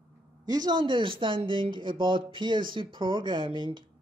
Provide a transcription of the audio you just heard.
His understanding about PLC programming.